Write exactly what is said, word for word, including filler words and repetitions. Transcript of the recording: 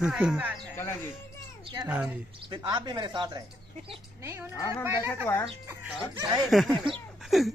चलें जी। हाँ जी। फिर आप भी मेरे साथ रहे। नहीं, उन्होंने हाँ, हम बैठे तो हैं। चाय पीने में।